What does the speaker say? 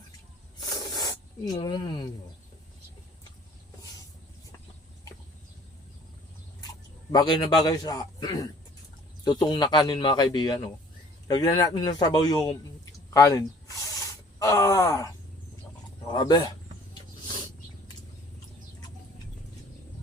Bagay na bagay sa tutong na kanin, mga kaibigan, oh. Lagyan natin ng sabaw yung kanin. Ah! Grabe.